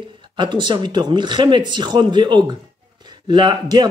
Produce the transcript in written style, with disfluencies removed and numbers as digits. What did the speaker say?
à ton serviteur. Milchemet Sichon Ve'og, la guerre.